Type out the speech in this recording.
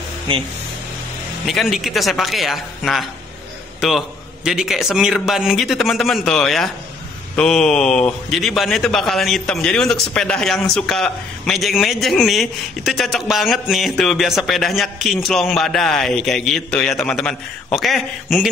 Nih, ini kan dikit ya saya pakai ya. Nah, tuh jadi kayak semir ban gitu teman-teman tuh ya. Tuh, jadi bannya itu bakalan hitam. Jadi untuk sepeda yang suka mejeng-mejeng nih, itu cocok banget nih tuh biar sepedanya kinclong badai kayak gitu ya teman-teman. Oke, mungkin.